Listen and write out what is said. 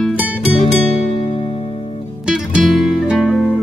(no speech)